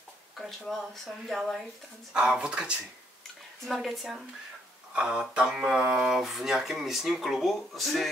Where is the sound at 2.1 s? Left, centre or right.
Centre.